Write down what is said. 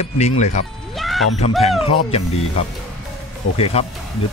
บนิ่งเลยครับ พร้อมทำแผงครอบอย่างดีครับ โอเคครับเดี๋ยว